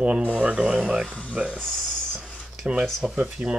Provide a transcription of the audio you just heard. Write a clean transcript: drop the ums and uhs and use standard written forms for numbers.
One more going like this. Give myself a few more.